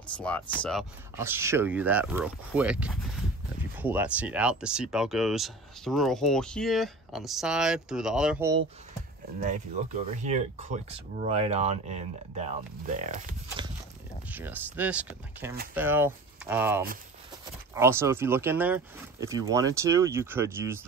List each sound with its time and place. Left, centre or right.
0.2 s speech: centre
10.1 s speech: right
14.3 s speech: centre